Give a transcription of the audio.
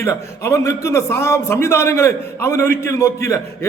അവൻ നിൽക്കുന്ന സംവിധാനങ്ങളെ അവൻ ഒരിക്കലും നോക്കിയില്ല.